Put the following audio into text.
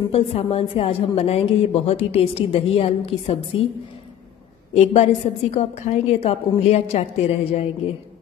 Simple सामान से आज हम बनाएंगे ये बहुत ही टेस्टी दही आलू की सब्ज़ी। एक बार इस सब्ज़ी को आप खाएंगे तो आप उंगलियां चाटते रह जाएंगे।